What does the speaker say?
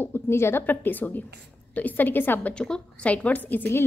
उतनी ज़्यादा प्रैक्टिस होगी। तो इस तरीके से आप बच्चों को sight words easily.